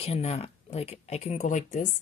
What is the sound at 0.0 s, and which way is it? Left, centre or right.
Speech, left.